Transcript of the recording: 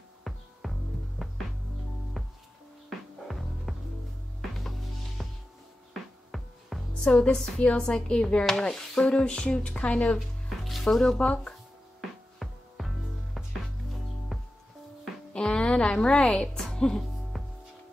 So this feels like a very like photo shoot kind of photo book. And I'm right.